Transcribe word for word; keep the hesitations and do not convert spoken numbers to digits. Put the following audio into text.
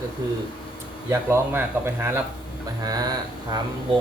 ก็คือ อยากร้องมากก็ไปหารับไปหาถามวง